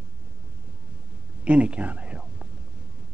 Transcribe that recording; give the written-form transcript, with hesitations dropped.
Any kind of help.